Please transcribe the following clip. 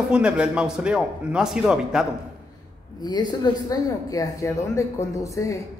Fúnebre, el mausoleo, no ha sido habitado. Y eso es lo extraño, que hacia dónde conduce.